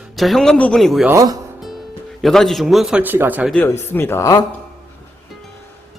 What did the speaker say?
자, 현관 부분이고요. 여닫이 중문 설치가 잘 되어 있습니다.